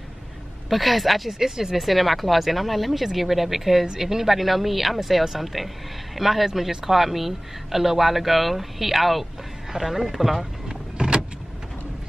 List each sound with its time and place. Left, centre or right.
0.7 s speech: centre
11.0 s vehicle: right